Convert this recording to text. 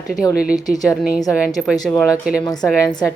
ठेवलेली टीचरनी सगळ्यांचे पैसे गोळा केले, मग सगळ्यांसाठी.